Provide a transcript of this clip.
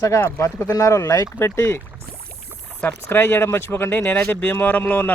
బతుకుతున్నారు. లైక్ పెట్టి సబ్స్క్రైబ్ చేయడం మర్చిపోకండి. నేనైతే భీమవరంలో ఉన్నాను.